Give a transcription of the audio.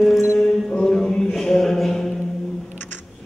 Od dzisiaj.